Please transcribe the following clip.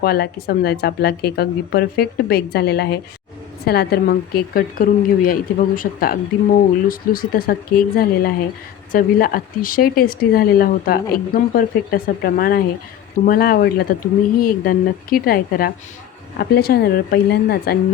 आला की समजायचा आपला केक अगदी परफेक्ट बेक झालेला आहे. चला तर मग केक कट करून घेऊया. इथे बघू शकता, अगदी मऊ लुसलुसीत असा केक झालेला आहे. चवीला अतिशय टेस्टी झालेला होता. एकदम परफेक्ट असं प्रमाण आहे. तुम्हाला आवडला तर तुम्हीही एकदा नक्की ट्राय करा. आपल्या चॅनलवर पहिल्यांदाच आणि.